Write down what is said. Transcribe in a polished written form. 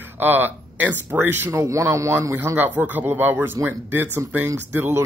Inspirational one-on-one. We hung out for a couple of hours, went and did some things, did a little